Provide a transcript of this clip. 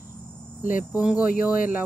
Le pongo yo el